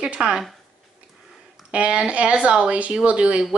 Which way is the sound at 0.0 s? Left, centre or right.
Centre.